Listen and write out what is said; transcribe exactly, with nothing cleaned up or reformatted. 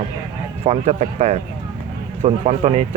ฟอนต์จะแตกๆ ส่วนฟอนต์ตัวนี้